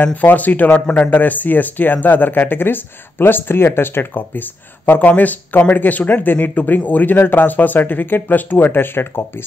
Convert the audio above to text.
And for seat allotment under SC, ST and the other categories, plus 3 attested copies. For COMEDK student, they need to bring original transfer certificate plus 2 attested copies.